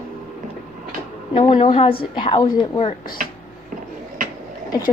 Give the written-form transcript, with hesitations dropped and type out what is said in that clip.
No one knows how it works. It